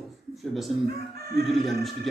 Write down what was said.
Şubesinin müdürü gelmişti.